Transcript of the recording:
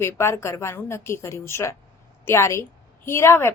વેપાર કરવાનું નક્કી કર્યું છે. ત્યારે હીરા.